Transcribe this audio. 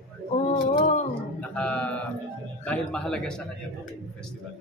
Oo. Dahil mahalaga sa kanya itong festival.